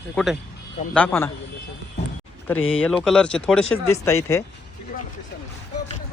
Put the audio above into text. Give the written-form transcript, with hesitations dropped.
कुठे? दाखवा ना. तर हे येलो कलरचे थोडेसेच दिसत इथे.